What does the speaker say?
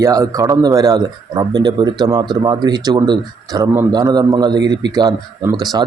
കടന്നു വരാതെ റബ്ബിന്റെ പൊരുത്തം മാത്രം ആഗ്രഹിച്ചുകൊണ്ട് ധർമ്മം ദാനധർമ്മങ്ങൾ അധികരിപ്പിക്കാൻ നമുക്ക് സാധിക്കും.